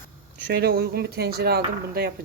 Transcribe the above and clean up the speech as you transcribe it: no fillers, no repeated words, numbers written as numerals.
Şöyle uygun bir tencere aldım. Bunda yapacağım.